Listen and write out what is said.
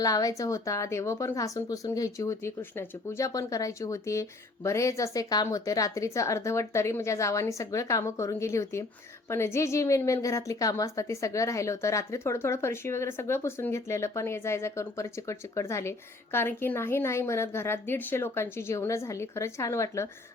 लावायचा होता, देवं पण घासून पुसून घ्यायची होती, कृष्णाची पूजा पण करायची होती. बरेच असे काम होते. रात्रीचं अर्धवट तरी माझ्या जावानी सगळं कामं करून गेली होती, पण जी जी मेन मेन घरातली कामं असतात ते सगळं राहिलं होतं. रात्री थोडं थोडं फरशी वगैरे सगळं पुसून घेतलेलं, पण ये जायजा करून परत चिकट चिकट झाले, कारण की नाही नाही म्हणत घरात 150 लोकांची जेवणं झाली. खरं छान वाटलं.